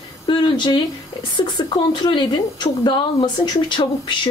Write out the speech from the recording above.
Börülceyi sık sık kontrol edin. Çok dağılmasın çünkü çabuk pişiyor.